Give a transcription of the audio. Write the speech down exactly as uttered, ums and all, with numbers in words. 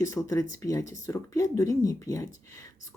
Чисел тридцять п'ять і сорок п'ять дорівнює п'ять.